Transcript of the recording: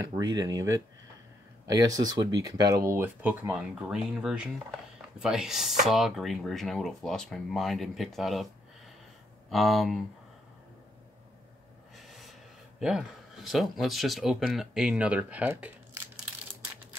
Read any of it. I guess this would be compatible with Pokemon Green version. If I saw Green version, I would have lost my mind and picked that up. Yeah, so let's just open another pack.